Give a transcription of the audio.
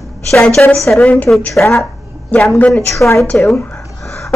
Should I try to set her into a trap? Yeah, I'm gonna try to.